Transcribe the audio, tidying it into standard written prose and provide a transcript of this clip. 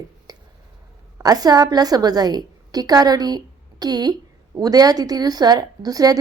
असा आपला समज आहे की कारण की उदयातिथीनुसार दुसऱ्या.